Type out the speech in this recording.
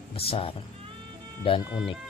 Besar dan unik.